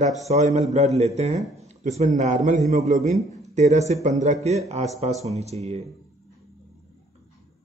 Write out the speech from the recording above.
आप 100 ml blood लेते हैं तो इसमें नॉर्मल हीमोग्लोबिन 13 से 15 के आसपास होनी चाहिए।